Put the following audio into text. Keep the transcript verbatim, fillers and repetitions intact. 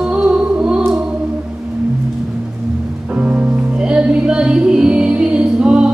Everybody here is.